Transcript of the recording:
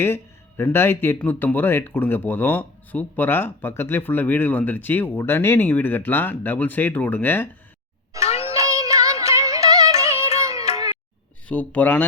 2850 ரூபா ரேட் கொடுங்க போதும். சூப்பராக பக்கத்துலேயே ஃபுல்லாக வீடுகள் வந்துடுச்சு. உடனே நீங்கள் வீடு கட்டலாம். டபுள் சைடு ரோடுங்க. உன்னை நான் கண்ட நேரம். சூப்பரான.